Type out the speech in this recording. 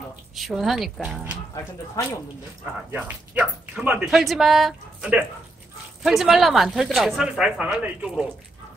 시원하니까. 아, 근데 산이 없는데. 아, 야, 야, 털면 안 돼. 털지 마. 안 돼. 털지 말라면 안 털더라고. 최선을 다해서 안 할래, 이쪽으로.